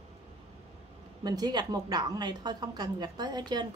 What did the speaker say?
Mình chỉ gạch một đoạn này thôi, không cần gạch tới ở trên.